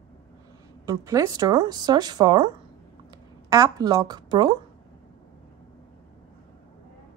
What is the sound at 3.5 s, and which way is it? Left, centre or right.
A woman's voice, centre.